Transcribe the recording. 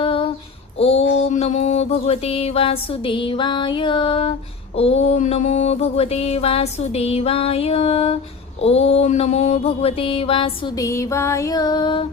ओम नमो भगवते वासुदेवाय. ओम नमो भगवते वासुदेवाय. ओम नमो भगवते वासुदेवाय.